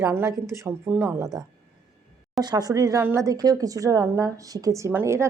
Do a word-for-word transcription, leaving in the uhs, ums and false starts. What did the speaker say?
রান্না কিন্তু সম্পূর্ণ আলাদা। আমার শাশুড়ির রান্না দেখেও কিছুটা রান্না শিখেছি, মানে এরা।